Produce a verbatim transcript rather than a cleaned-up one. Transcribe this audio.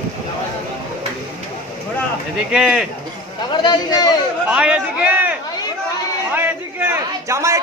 এদিকে ভাই, এদিকে ভাই, এদিকে জামাই।